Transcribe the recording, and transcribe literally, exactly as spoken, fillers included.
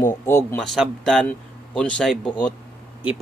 Og masabtan unsay buot.